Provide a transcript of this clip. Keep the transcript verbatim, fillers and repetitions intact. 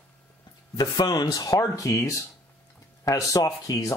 The phone's hard keys as soft keys.